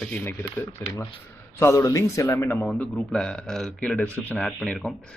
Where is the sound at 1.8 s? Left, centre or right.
Left.